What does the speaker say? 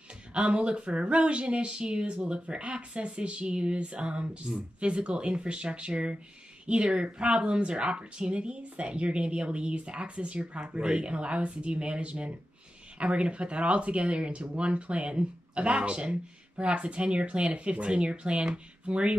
We'll look for erosion issues. We'll look for access issues, just physical infrastructure, either problems or opportunities that you're going to be able to use to access your property and allow us to do management. And we're going to put that all together into one plan of action, perhaps a 10-year plan, a 15-year plan, from where you